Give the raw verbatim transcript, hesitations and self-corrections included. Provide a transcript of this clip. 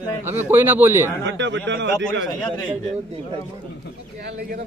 અમે કોઈ ના બોલીએ. બધા બધાનો અધિકાર.